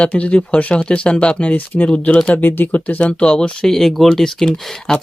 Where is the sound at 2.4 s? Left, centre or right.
Left; by 3.7 s centre.